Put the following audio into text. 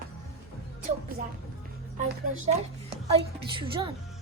Çok güzel. Arkadaşlar. Ay düşeceğim.